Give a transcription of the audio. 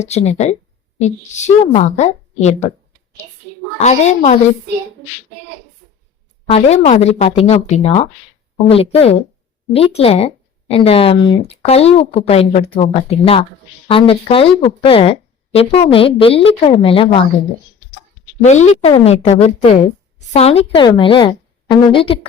பிரச்சனைகள் நிச்சயமாக ஏற்படும். அதே மாதிரி பார்த்தீங்க அப்படின்னா உங்களுக்கு வீட்டில் இந்த கல் உப்பு பயன்படுத்துவோம் பார்த்தீங்களா, அந்த கல் உப்பை எப்பவுமே வெள்ளிக்கிழமையில வாங்குங்க. வெள்ளிக்கிழமை தவிர்த்து சனிக்கிழமையில நம்ம வீட்டு